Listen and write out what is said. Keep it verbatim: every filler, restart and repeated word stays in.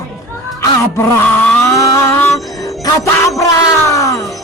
Abra! Kadabra!